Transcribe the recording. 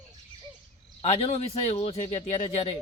આજનો વિષય એવો છે કે અત્યારે જ્યારે